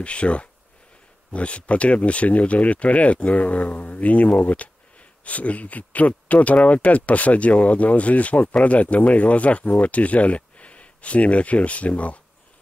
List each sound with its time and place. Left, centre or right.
0.0 s speech: left